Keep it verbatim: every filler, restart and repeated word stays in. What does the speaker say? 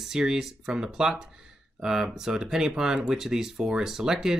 Series from the plot. Uh, so depending upon which of these four is selected,